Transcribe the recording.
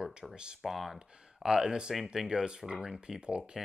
To respond. And the same thing goes for the ring peephole cam.